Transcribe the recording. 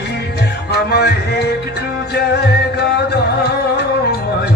আমায় একটু জায়গা দাও।